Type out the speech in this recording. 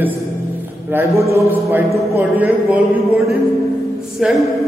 Ribosomes, mitochondria, Golgi body, cell.